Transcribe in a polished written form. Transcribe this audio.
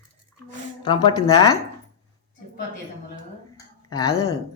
రొంపట్టిందా? కాదు.